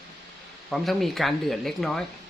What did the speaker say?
พร้อมทั้งมีการเดือดเล็กน้อย